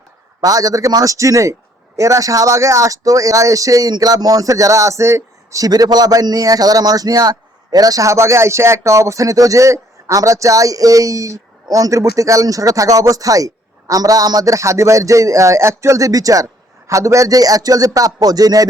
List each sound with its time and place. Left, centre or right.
0.4 s speech: right